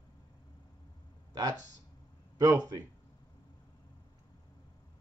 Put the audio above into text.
That's filthy.